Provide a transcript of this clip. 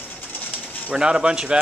We're not a bunch of